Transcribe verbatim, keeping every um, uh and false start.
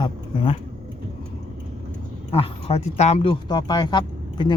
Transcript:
ครับเห็นไหม อ่ะคอยติดตามดูต่อไปครับเป็นยัง